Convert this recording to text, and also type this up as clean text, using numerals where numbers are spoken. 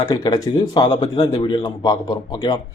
கிடச்சிது. ஸோ அதை பற்றி தான் இந்த வீடியோவில் நம்ம பார்க்க போகிறோம். ஓகேவா?